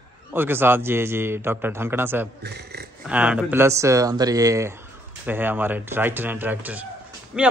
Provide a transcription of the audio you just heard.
उसके साथ ये जी डॉक्टर ढंकना साहब एंड प्लस अंदर ये रहे हमारे writer and director.